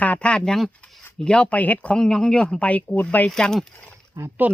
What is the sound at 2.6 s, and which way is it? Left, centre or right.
Speech, left.